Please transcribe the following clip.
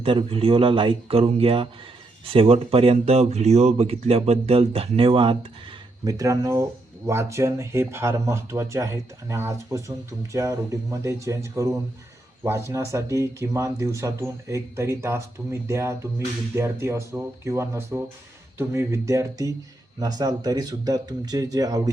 तर व्हिडिओला लाईक करून घ्या. शेवटपर्यंत व्हिडिओ बघितल्याबद्दल धन्यवाद. मित्रांनो, वाचन हे फार महत्त्वाचे आहेत आणि आजपासून तुमच्या रुटीनमध्ये चेंज करून वाचनासाठी किमान दिवसातून एक तरी तास तुम्ही द्या. तुम्ही विद्यार्थी असो किंवा नसो, तुम्ही विद्यार्थी नसाल तरीसुद्धा तुमचे जे आवडी.